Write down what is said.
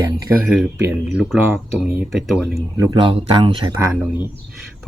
ก็คือเปลี่ยนลูกรอกตรงนี้ไปตัวหนึ่งลูกรอกตั้งสายพานตรงนี้